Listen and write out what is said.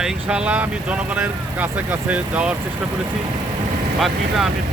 ইনশাআল্লাহ আমি জনগণের কাছে কাছে যাওয়ার চেষ্টা করেছি, বাকিটা আমি।